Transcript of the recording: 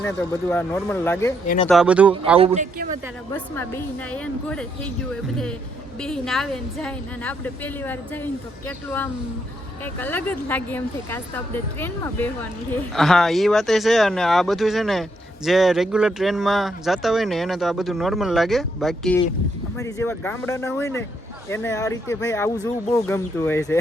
એને તો બધું આ નોર્મલ લાગે, એને તો આ બધું આવું. આપણે કેમ અત્યારે બસમાં બેહીને એને ઘોડે થઈ ગયું હોય, બધે બેહીને આવે ને જાય ને, અને આપણે પહેલી વાર જઈને તો કેટલું આમ કંઈક અલગ જ લાગે, એમ થાય કે આજ તો આપણે ટ્રેનમાં બેસવાનું છે. હા, એ વાત છે. અને આ બધું છે ને, જે રેગ્યુલર ટ્રેનમાં જતા હોય ને એને તો આ બધું નોર્મલ લાગે, બાકી અમારી જેવા ગામડાના હોય ને એને આ રીતે ભાઈ આવું જોવું બહુ ગમતું હોય છે.